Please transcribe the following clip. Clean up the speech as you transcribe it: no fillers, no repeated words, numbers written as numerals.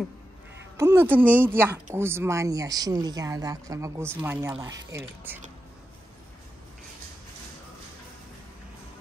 Bunun adı neydi ya? Guzmanya. Şimdi geldi aklıma guzmanyalar. Evet.